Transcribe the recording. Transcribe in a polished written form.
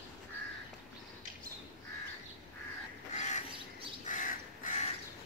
(no speech)